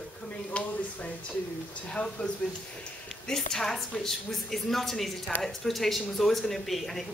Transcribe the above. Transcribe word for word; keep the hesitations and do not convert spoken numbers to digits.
Coming all this way to, to help us with this task, which was is not an easy task. Exploitation was always going to be, and it.